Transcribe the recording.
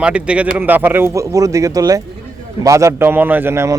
মাটির থেকে যেরকম দাফারের উপরের দিকে তোলে, বাজারটাও মনে হয় যেন এমন।